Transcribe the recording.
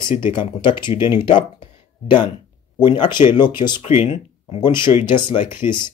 They can contact you. Then you tap done. When you actually lock your screen, I'm going to show you just like this.